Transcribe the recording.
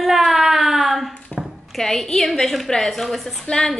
Ok, io invece ho preso questa splendida.